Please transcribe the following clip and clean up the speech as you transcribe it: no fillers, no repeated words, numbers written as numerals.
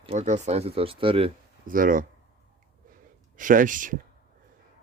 Uwaga, samica 4, 0, 6.